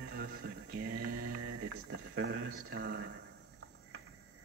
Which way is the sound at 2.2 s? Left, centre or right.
Right.